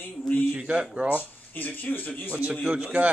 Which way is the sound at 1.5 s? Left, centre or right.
Left.